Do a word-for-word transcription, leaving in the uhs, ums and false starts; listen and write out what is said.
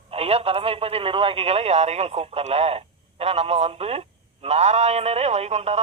ஐயா, தலைமைப்பதி நிர்வாகிகளை யாரையும் கூப்பிடல. ஏன்னா நம்ம வந்து நாராயணரே வைகுண்டரா.